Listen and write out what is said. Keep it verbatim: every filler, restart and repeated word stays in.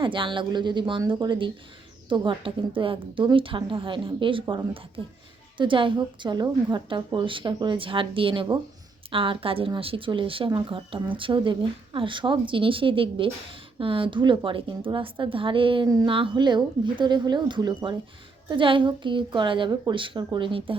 জানলাগুলো যদি বন্ধ করে দিই তো ঘরটা কিন্তু একদমই ঠান্ডা হয় না, বেশ গরম থাকে। তো যাই হোক, চলো ঘরটা পরিষ্কার করে ঝাড় দিয়ে নেব। আর কাজের মাসি চলে এসে আমার ঘরটা মুছেও দেবে। আর সব জিনিসেই দেখবে ধুলো পড়ে, কিন্তু রাস্তার ধারে না হলেও ভেতরে হলেও ধুলো পড়ে। তো যাই হোক, কী করা যাবে, পরিষ্কার করে নিতে।